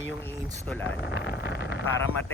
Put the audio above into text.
Yung i-installan para.